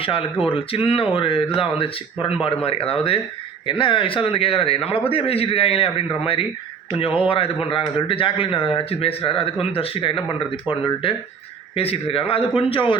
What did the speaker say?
விஷாலுக்கு ஒரு சின்ன ஒரு இதுதான் வந்துச்சு, முரண்பாடு மாதிரி. அதாவது என்ன விஷால் வந்து கேட்குறாரு, நம்மளை பற்றியே பேசிகிட்டு இருக்காங்களே அப்படின்ற மாதிரி கொஞ்சம் ஓவராக இது பண்ணுறாங்கன்னு சொல்லிட்டு ஜாக்லின் வச்சு பேசுகிறாரு. அதுக்கு வந்து தர்ஷிகா என்ன பண்ணுறது இப்போன்னு சொல்லிட்டு பேசிகிட்டு இருக்காங்க. அது கொஞ்சம் ஒரு